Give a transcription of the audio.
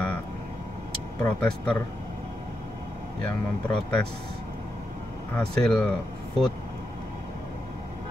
Protester yang memprotes hasil vote.